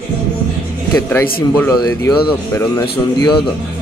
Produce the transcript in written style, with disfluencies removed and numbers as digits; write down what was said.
Que trae símbolo de diodo, pero no es un diodo.